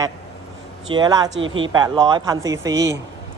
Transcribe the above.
Gilera GP 800 1000 cc.